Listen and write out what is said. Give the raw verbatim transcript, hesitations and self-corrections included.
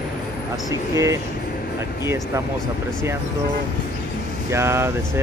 Así que aquí estamos apreciando ya de cerca.